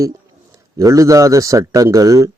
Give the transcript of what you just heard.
எழுதாத சட்டங்கள்.